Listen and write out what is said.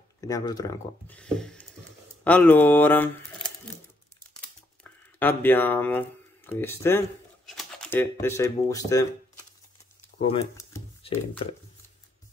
Vediamo cosa troviamo qua. Allora, abbiamo queste e le 6 buste, come sempre.